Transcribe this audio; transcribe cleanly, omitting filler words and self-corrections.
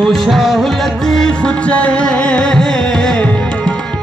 شاهه لطيف چئي.